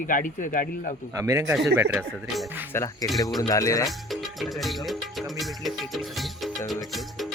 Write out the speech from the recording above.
गाडीला लावतो. अमेरिकन असेच बॅटरी असतात रे. चला, खेकडे पकडून झालेले आहे. कमी भेटले खेकडे सध्या. कमी भेटले.